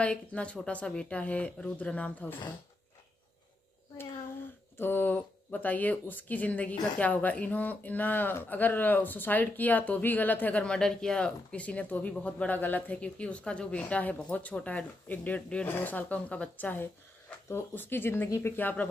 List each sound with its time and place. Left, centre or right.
0.0 s speech: left
4.7 s speech: left
10.6 s a woman's voice: centre; by 18.9 s left